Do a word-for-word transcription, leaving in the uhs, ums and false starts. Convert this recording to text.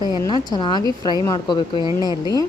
ಚೆನ್ನಾಗಿ ಫ್ರೈ ಮಾಡ್ಕೋಬೇಕು ಎಣ್ಣೆಯಲ್ಲಿ.